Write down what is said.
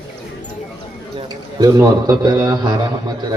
એટલે નોરતા પહેલા હારા સમાચાર.